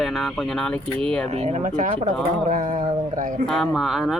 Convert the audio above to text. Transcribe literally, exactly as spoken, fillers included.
வேணாம் கொஞ்ச நாளைக்கு அப்படின்னு நம்ம விட்டு வச்சுட்டோம். சாப்பிடக்கூடாதுங்கிறாங்க. ஆமாம், அதனால்.